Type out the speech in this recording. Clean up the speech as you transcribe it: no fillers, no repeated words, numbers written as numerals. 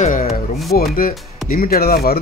ரொம்ப வந்து லிமிட்டடாக தான் வருது.